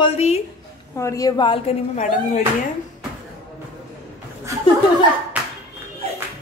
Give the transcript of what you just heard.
खोल दी और ये बालकनी में मैडम खड़ी हैं।